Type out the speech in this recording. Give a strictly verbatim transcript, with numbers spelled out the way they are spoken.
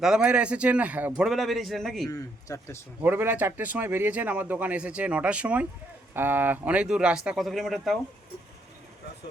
দাদা ভাইরা এসেছেন, হ্যাঁ, ভোরবেলা বেরিয়েছিলেন নাকি? হুম, চারটের সময়। ভোরবেলা চারটের সময় বেরিয়েছেন, আমার দোকান এসেছে নটার সময়। আহ, অনেক দূর রাস্তা, কত কিলোমিটার তাও?